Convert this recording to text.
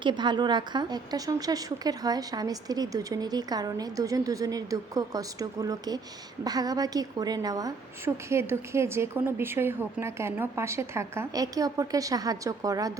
ভালো রাখা। একটা সংসার সুখের হয় স্বামী স্ত্রী দুজনেরই কারণে, দুজন দুজনের দুঃখ কষ্টগুলোকে ভাগাভাগি করে নেওয়া, সুখে দুঃখে যে কোনো বিষয় হোক না কেন পাশে থাকা, একে অপরকে সাহায্য করা।